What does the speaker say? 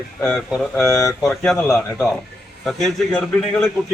കുറയ്ക്കുക എന്നുള്ളതാണ് കേട്ടോ. പ്രത്യേകിച്ച് ഗർഭിണികൾ, കുട്ടി.